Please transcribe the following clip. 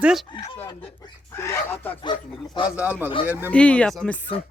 Üç tane de şöyle atak olsun dedim. Fazla almadım. Eğer memnun İyi kalırsam yapmışsın.